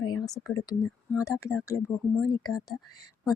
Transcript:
പ്രയാസപ്പെടുത്തുന്ന, മാതാപിതാക്കളെ ബഹുമാനിക്കാത്ത.